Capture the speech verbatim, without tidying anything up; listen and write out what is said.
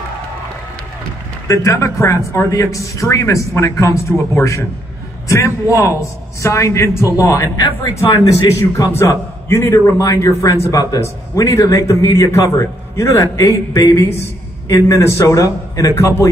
The Democrats are the extremists when it comes to abortion. Tim Walz signed into law, and every time this issue comes up, you need to remind your friends about this. We need to make the media cover it. You know that eight babies in Minnesota in a couple